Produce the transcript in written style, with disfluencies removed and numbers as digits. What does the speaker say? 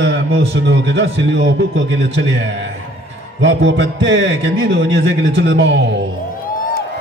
Mu sünu Kezhasilio bu kuokelie chülie. Va puo pete kenei nu nie zekelie chülie mo.